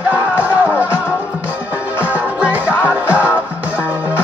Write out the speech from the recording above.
We got love.